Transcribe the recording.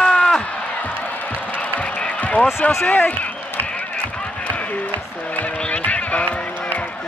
惜しい惜しい。